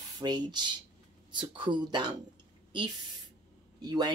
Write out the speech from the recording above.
Fridge to cool down. If you are